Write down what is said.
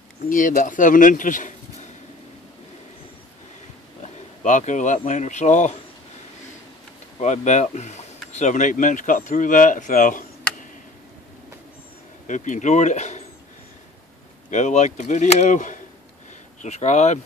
Yeah, about 7 inches. Bahco Laplander saw. Probably about 7-8 minutes cut through that, so hope you enjoyed it. Go like the video, subscribe.